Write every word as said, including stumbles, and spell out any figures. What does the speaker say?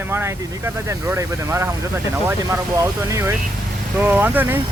માણા અહીંથી નીકળતા જાય ને રોડે બધે મારા સામે જતા જાય ને અવાજ મારો બહુ આવતો નહીં હોય તો વાંધો નહીં.